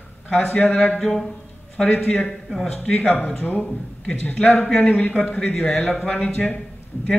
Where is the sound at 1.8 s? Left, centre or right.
Left.